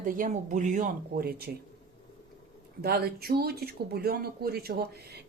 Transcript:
Даємо бульйон курячий. Дали чутічку бульйону курячого.